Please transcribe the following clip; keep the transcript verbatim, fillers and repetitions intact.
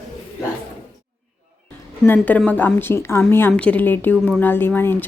नंतर मग आमची आम्ही आमचे रिलेटिव्ह मृणाल दिवाण यांच्या.